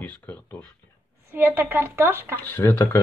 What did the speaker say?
Из картошки. Света картошка. Света.